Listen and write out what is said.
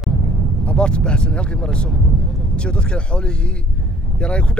Abaarta baahsan halkay marayso tiyo dadka xoolihii yaraa ku.